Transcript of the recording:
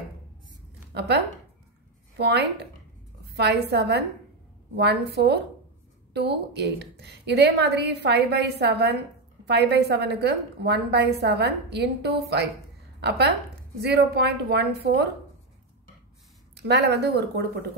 அப்போ 0.571428. இதே மாதிரி 5 by 7, 5 by 7க்கு 1 by 7 into 5. அப்போ 0.14 மேலே வந்து ஒரு கோடு போட்டுக்கோங்க.